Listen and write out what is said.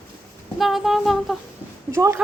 দাঁড়া দাঁড়া দাঁড়া দাঁড়া, জল।